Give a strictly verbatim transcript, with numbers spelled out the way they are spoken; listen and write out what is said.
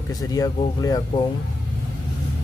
Que sería Google Account.